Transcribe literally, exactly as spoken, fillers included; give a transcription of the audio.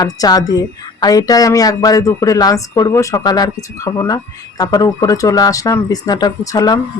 আর চা দিয়ে। আর এটাই আমি একবারে দুপুরে লাঞ্চ করব, সকালে আর কিছু খাবো না। তারপরে উপরে চলে আসলাম, বিছনাটা গুছালাম।